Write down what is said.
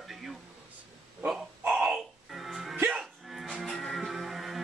You. Oh, oh! Yes!